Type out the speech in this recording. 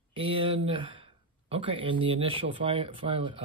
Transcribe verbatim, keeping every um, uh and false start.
In, okay, in the initial file, file.